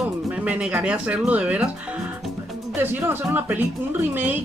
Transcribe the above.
Me negaré a hacerlo de veras. Decidieron hacer una película, un remake.